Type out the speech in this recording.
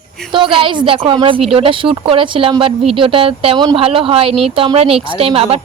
তো গাইস দেখো, আমরা ভিডিওটা শ্যুট করেছিলাম, বাট ভিডিওটা তেমন ভালো হয়নি। তো আমরা নেক্সট টাইম আবার।